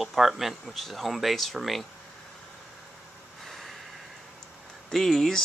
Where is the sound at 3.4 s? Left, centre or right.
Centre.